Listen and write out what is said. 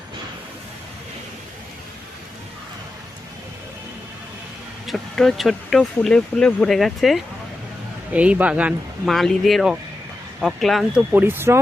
ছোট্ট ছোট্ট ফুলে ফুলে ভরে গেছে এই বাগান। মালিদের অক্লান্ত পরিশ্রম।